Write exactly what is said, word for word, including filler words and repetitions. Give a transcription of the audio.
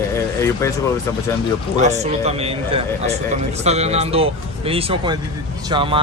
E, e io penso quello che stiamo facendo io pure. Assolutamente, è, è, assolutamente. State andando benissimo, come diceva.